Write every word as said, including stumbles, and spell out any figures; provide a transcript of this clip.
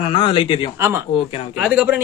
Light எரியும். ஆமா. ஓகேண்ணா, ஓகே. அதுக்கப்புறம்.